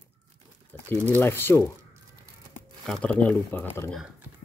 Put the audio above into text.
Jadi ini live show. Cutternya lupa cutternya.